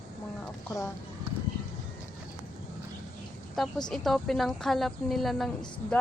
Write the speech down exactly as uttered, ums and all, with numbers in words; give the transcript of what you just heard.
Mga okra. Tapos ito, pinangkalap nila ng isda.